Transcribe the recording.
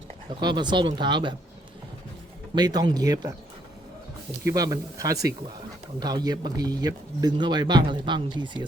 แล้วก็มาซ่อมรองเท้าแบบ ไม่ต้องเย็บอ่ะ ผมคิดว่ามันคลาสสิกกว่ารองเท้าเย็บบางทีเย็บดึงเข้าไปบ้างอะไรบ้างบางทีเสีย